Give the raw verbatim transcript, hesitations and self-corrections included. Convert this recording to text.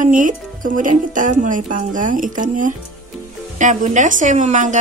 Menit, kemudian kita mulai panggang ikannya. Nah Bunda, saya memanggang.